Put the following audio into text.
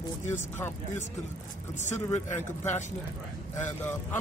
Is considerate and compassionate, and I'm